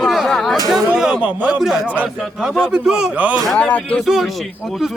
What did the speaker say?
Gel buraya. Ama Muhammed sen de. Tamam bir dur. Ya Sen de biliyorsun bu işi. 30.